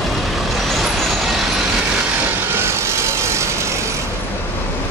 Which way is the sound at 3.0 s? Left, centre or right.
Right.